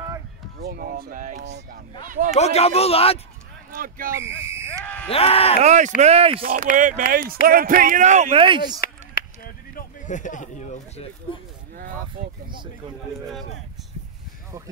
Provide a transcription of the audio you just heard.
Run on, Mace. Go gamble, lad! Come on, Gams. Yeah! Nice, Mace! Got work, Mace. Let him pick you out, Mace! He loves it. Nah, fuck him.